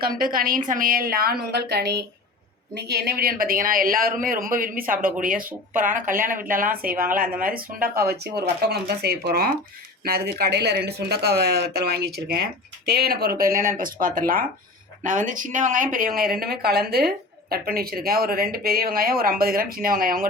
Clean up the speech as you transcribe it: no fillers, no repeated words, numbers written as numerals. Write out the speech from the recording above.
Welcome to கனியின் சமையல். நான் உங்கள் கனி. இன்றைக்கி என்ன வீடியோன்னு பார்த்தீங்கன்னா, எல்லாருமே ரொம்ப விரும்பி சாப்பிடக்கூடிய சூப்பரான கல்யாண வீட்டிலலாம் செய்வாங்களா அந்த மாதிரி சுண்டக்காய் வச்சு ஒரு வத்த குழம்பு தான் செய்ய போகிறோம். நான் அதுக்கு கடையில் 2 சுண்டக்காய் வத்தல் வாங்கி வச்சுருக்கேன். தேவையான பொருட்கள் என்னென்னு ஃபஸ்ட் பார்த்துடலாம். நான் வந்து சின்ன வெங்காயம் பெரிய வெங்காயம் ரெண்டுமே கலந்து கட் பண்ணி வச்சுருக்கேன். ஒரு 2 பெரிய வெங்காயம், ஒரு 50 கிராம் சின்ன வெங்காயம். உங்கள்